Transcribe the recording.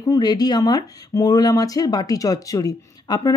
দেখুন রেডি আমার মোরলা মাছের বাটি চচ্চড়ি। আপনারা।